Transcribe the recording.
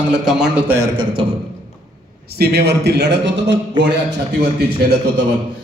चांगलं कमांडो तयार करतं बघ, सीमेवरती लढत होतं बघ, गोळ्या छातीवरती झेलत होतं बघ.